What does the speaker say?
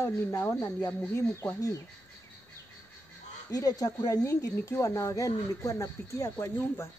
Ninaona ni ya muhimu kwa hii. Ile chakula nyingi nikiwa na wageni nilikuwa napikia kwa nyumba.